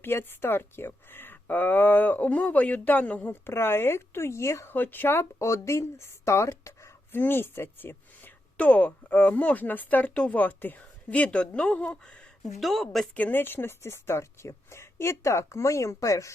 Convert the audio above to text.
5 стартів. Умовою даного проекту є хоча б один старт в місяці. То можна стартувати від одного до безкінечності стартів. І так, моїм першим